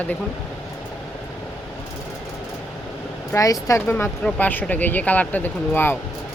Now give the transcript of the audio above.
দেখুন, প্রাইস থাকবে মাত্র 500 টাকা। এই যে কালারটা দেখুন, ওয়াও।